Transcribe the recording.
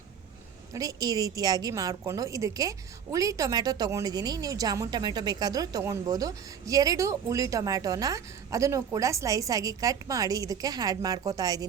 ನೋಡಿ, ಈ ರೀತಿಯಾಗಿ ಮಾಡಿಕೊಂಡು ಇದಕ್ಕೆ ಹುಳಿ ಟೊಮೆಟೊ ತೊಗೊಂಡಿದ್ದೀನಿ. ನೀವು ಜಾಮೂನ್ ಟೊಮೆಟೊ ಬೇಕಾದರೂ ತೊಗೊಳ್ಬೋದು. 2 ಹುಳಿ ಟೊಮೆಟೊನ ಅದನ್ನು ಕೂಡ ಸ್ಲೈಸಾಗಿ ಕಟ್ ಮಾಡಿ ಇದಕ್ಕೆ ಆ್ಯಡ್ ಮಾಡ್ಕೋತಾ ಇದ್ದೀನಿ.